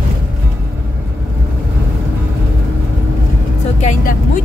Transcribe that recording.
Só que ainda é muito.